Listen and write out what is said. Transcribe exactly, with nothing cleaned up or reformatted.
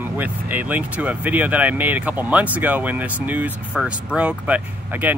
With a link to a video that I made a couple months ago when this news first broke. But again,